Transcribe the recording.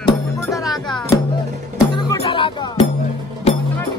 రాక.